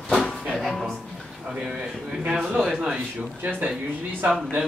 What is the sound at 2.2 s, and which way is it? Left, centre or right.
Speech, centre.